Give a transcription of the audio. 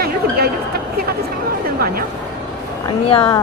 이렇게 네가 이렇게 딱 해가지고 상상하면 되는 거 아니야? 아니야.